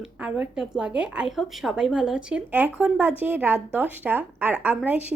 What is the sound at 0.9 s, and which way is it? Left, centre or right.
Speech, centre.